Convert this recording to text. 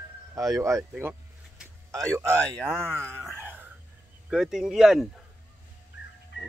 Ayo ai, tengok. Ayo ai. Ha. Ketinggian.